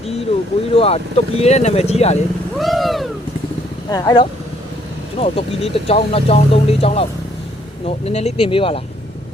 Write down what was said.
ကြီးတို့ကိုကြီးတို့ကတော်ကီရဲ့နာမည်ကြီးရလေ။ အဲအဲ့တော့ ကျွန်တော်တော်ကီလေးတစ်ချောင်းနှစ်ချောင်းသုံးလေးချောင်းလောက်နော်နည်းနည်းလေးတင်ပေးပါလား။